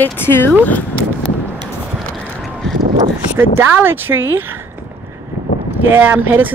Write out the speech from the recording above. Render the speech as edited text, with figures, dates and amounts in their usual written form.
To the Dollar Tree. Yeah, I'm headed to